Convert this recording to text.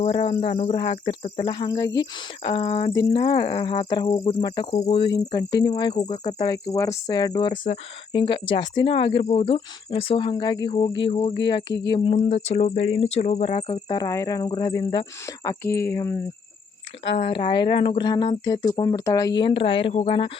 ಒಂದು ಅನುಗ್ರಹ ಆಗ್ತಿರ್ತೈತಲ್ಲ, ಹಾಗಾಗಿ ದಿನಾ ಆ ಥರ ಹೋಗೋದು, ಮಠಕ್ಕೆ ಹೋಗೋದು, ಹಿಂಗೆ ಕಂಟಿನ್ಯೂ ಆಗಿ ಹೋಗಕತ್ತಾಳೆ ಆಕೆ. ವರ್ಷ 2 ವರ್ಷ ಹಿಂಗೆ ಜಾಸ್ತಿನೇ ಆಗಿರ್ಬೋದು. ಸೊ ಹಾಗಾಗಿ ಹೋಗಿ ಹೋಗಿ ಆಕೆಗೆ ಮುಂದೆ ಚಲೋ ಬೆಳೆನೂ ಚಲೋ ಬರಾಕತ್ತ ರಾಯರ ಅನುಗ್ರಹದಿಂದ. ಆಕೆ ರಾಯರ ಅನುಗ್ರಹನ ಅಂತ ಹೇಳಿ ತಿಳ್ಕೊಂಡ್ಬಿಡ್ತಾಳೆ. ಏನು ರಾಯರಿಗೆ ಹೋಗೋಣ.